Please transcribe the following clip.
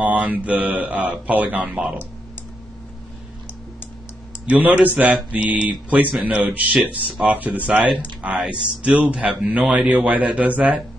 On the polygon model. You'll notice that the placement node shifts off to the side. I still have no idea why that does that.